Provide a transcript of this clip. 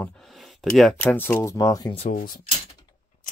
But yeah, pencils, marking tools.